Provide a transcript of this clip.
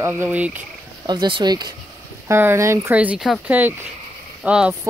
Of the week, of this week. Her name, Crazy Cupcake.